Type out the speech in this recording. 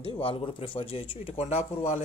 వాళ్ళు కూడా ప్రిఫర్ చేయొచ్చు. ఇటు కొండాపూర్ వాళ్ళు.